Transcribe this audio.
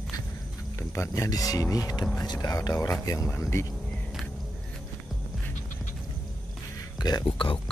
Tempatnya di sini, tempatnya sudah ada orang yang mandi. Kayak uka-uka.